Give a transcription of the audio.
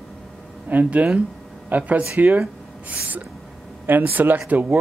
And then I press here and select the